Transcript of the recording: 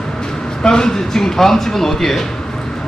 다른 집, 지금 다음 집은 어디에?